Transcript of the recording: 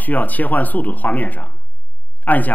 需要切换速度的画面上，按下。